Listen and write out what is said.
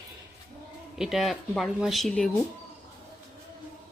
এটা বারোমাসি লেবু।